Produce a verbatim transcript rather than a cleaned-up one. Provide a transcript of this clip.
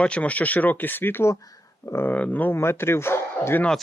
Бачимо, що широке світло, ну, метрів дванадцять.